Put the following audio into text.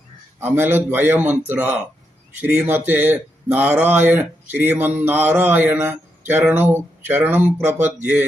ಆಮೇಲೆ ದ್ವಯ ಮಂತ್ರ, ಶ್ರೀಮತೆ ನಾರಾಯಣ ಶ್ರೀಮನ್ನಾರಾಯಣ ಚರಣೌ ಶರಣಂ ಪ್ರಪದ್ಯೆ.